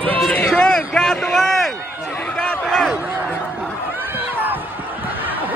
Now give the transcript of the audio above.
Chin, get out the way! Get out the way!